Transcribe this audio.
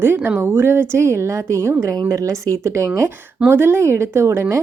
நம்ம ஊற வச்ச எல்லாத்தையும் கிரைண்டரில் சேர்த்துட்டேங்க. முதல்ல எடுத்த உடனே.